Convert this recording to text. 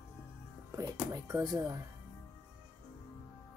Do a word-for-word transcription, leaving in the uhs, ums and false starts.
Wait, my cursor.